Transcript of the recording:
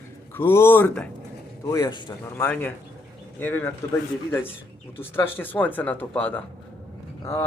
Kurde, tu jeszcze, normalnie. Nie wiem, jak to będzie widać, bo tu strasznie słońce na to pada. No.